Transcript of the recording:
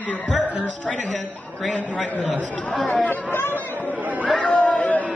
Your partner straight ahead, grand right and left.